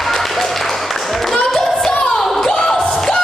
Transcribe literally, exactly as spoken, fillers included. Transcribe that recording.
No to co? Gorzko!